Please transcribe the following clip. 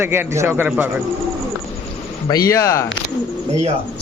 Guarantee সহকারে পাবেন। ভাইয়া। ভাইয়া।